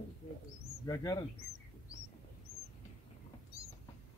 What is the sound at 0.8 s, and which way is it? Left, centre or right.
Speech, centre.